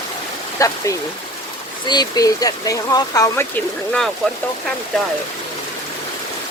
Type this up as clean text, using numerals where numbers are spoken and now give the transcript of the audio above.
จักปี 4 ปีจะได้ห่อข้าวมากินข้างนอก ฝนตกค่ำจ่อย